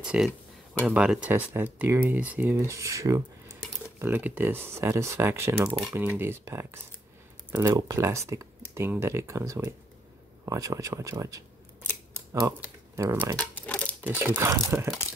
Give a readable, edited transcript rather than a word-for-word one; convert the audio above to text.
That's it. We're about to test that theory, see if it's true. But look at this satisfaction of opening these packs. The little plastic thing that it comes with. Watch, watch, watch, watch. Oh, never mind. Disregard.